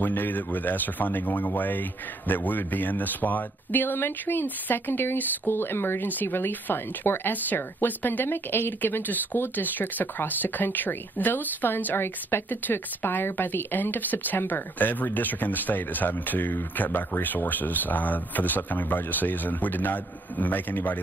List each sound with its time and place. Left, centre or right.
0.0 s speech: left